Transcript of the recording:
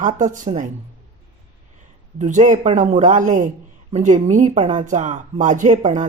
राहतच नाही. दुजेपण मुराले म्हणजे मीपणाचा, माझेपणाचा.